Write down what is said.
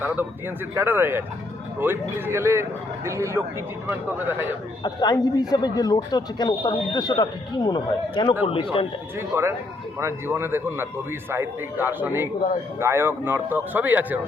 তারা তো টিএমসির ক্যাডার হয়ে গেছে। তো ওই পুলিশ গেলে দিল্লির লোক কি ট্রিটমেন্ট করবে দেখা যাবে। আজকে আইনজীবী হিসাবে যে লড়তে হচ্ছে কেন, তার উদ্দেশ্যটা কি, কি মনে হয় কেন করলে স্ট্যান্ড? কিছুই করেন ওনার জীবনে দেখুন না, কবি, সাহিত্যিক, দার্শনিক, গায়ক, নর্তক সবই আছে।